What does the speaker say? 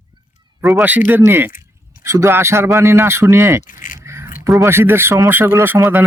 প্রবাসীদের নিয়ে শুধু আশার বাণী না শুনিয়ে প্রবাসীদের সমস্যাগুলো সমাধান।